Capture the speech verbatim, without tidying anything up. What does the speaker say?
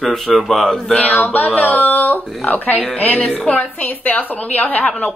Description box down, down below. below. Okay, yeah, and it's quarantine style, so don't be out here having no